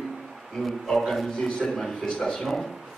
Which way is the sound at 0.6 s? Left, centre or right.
Centre.